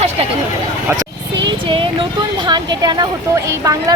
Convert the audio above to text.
ইতিহাসটাকে ধরে। আচ্ছা। দেখছি যে নতুন ধান কেটে আনা হতো এই বাংলা।